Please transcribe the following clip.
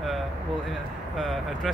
Will address.